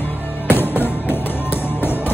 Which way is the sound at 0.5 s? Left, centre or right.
Left.